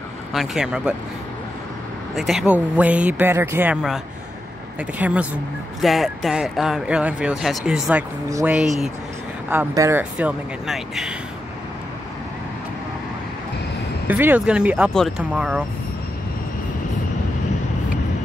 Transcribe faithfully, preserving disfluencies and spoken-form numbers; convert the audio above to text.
On camera, but like they have a way better camera. Like the cameras that that um, Airline Videos has is like way um, better at filming at night. The video is gonna be uploaded tomorrow.